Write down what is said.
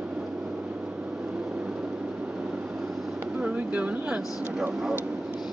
Where are we going, Les? I don't know.